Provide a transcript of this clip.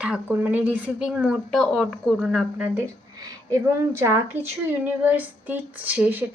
থাকুন, মানে receiving মোডটা on করুন আপনাদের, এবং যা কিছু ইউনিভার্স দিচ্ছে সেটা।